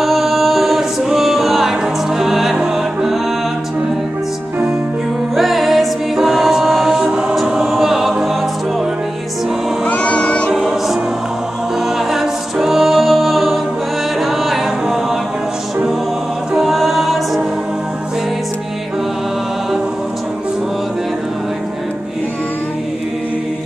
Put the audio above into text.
So I can stand on mountains. You raise me up to walk on stormy seas. I am strong when I am on your shoulders. You raise me up to more than I can be.